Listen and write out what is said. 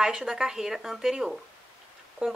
Da carreira anterior. Com